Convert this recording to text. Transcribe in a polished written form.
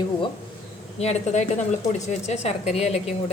പോവും. ഇനി അടുത്തതായിട്ട് നമ്മൾ പൊടിച്ച് വെച്ച ശർക്കര ഏലക്കയും കൂടെ.